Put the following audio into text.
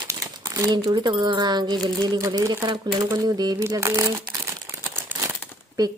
ये चूड़ी तो आगे जल्दी जल्दी खोले भी करा, खुलन को नहीं देर भी लगे।